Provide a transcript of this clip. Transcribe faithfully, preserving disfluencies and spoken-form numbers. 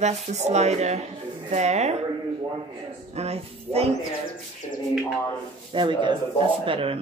That's the slider there. And I think, there we go, that's a better image.